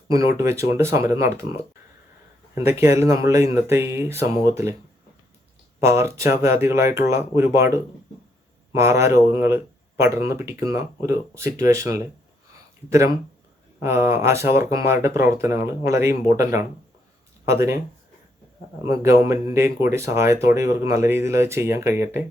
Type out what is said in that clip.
മുന്നോട്ട് വെച്ചുകൊണ്ട് സമരം നടത്തുന്നത്. എന്തൊക്കെയായാലും നമ്മളുടെ ഇന്നത്തെ ഈ സമൂഹത്തിൽ പകർച്ചവ്യാധികളായിട്ടുള്ള ഒരുപാട് മാറാ രോഗങ്ങൾ പടർന്നു പിടിക്കുന്ന ഒരു സിറ്റുവേഷനിൽ ഇത്തരം ആശാവർക്കർമാരുടെ പ്രവർത്തനങ്ങൾ വളരെ ഇമ്പോർട്ടൻ്റ് ആണ്. അതിന് ഗവൺമെൻറ്റിൻ്റെയും കൂടി സഹായത്തോടെ ഇവർക്ക് നല്ല രീതിയിൽ അത് ചെയ്യാൻ കഴിയട്ടെ.